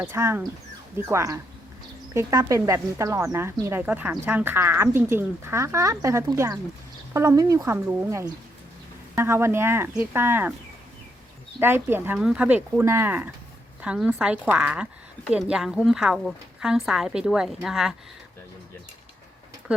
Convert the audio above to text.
ช่างดีกว่า เพกต้าเป็นแบบนี้ตลอดนะ มีอะไรก็ถามช่างถามจริงๆถามไปซะทุกอย่าง เพราะเราไม่มีความรู้ไง นะคะ วันนี้เพกต้า ได้เปลี่ยนทั้งผ้าเบรกคู่หน้า ทั้งซ้ายขวา เปลี่ยนยางหุ้มเพลาข้างซ้ายไปด้วยนะคะ ใจเย็น เพื่อ